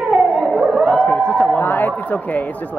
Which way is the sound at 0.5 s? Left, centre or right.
Centre.